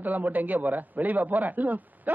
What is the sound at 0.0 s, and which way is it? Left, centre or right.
A man's voice, right.